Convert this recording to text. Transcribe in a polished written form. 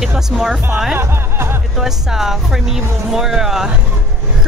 It was more fun. It was, for me, more.